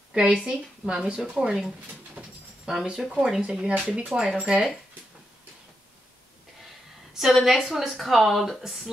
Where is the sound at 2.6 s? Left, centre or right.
Centre.